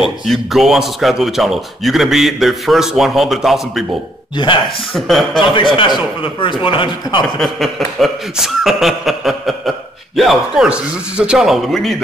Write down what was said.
You go and subscribe to the channel. You're going to be the first 100,000 people. Yes. Something special for the first 100,000. Yeah, of course. This is a channel. We need